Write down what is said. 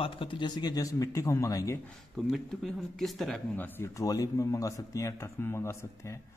बात करते हैं जैसे कि जैसे मिट्टी को हम मंगाएंगे तो मिट्टी को हम किस तरह मंगा सकते हैं, ट्रॉली में मंगा सकते हैं, ट्रक में मंगा सकते हैं।